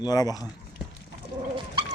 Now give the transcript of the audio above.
Bunlara baxın.